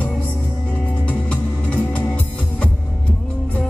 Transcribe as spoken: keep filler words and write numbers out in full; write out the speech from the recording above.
(no speech)